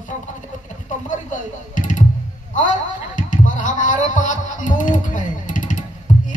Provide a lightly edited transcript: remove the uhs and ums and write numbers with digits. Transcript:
तो मर गए। और पर हमारे पास बंदूक है।